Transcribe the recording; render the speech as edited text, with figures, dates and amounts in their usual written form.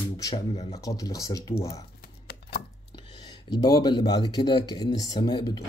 وبشأن العلاقات اللي خسرتوها. البوابة اللي بعد كده كأن السماء بتقول.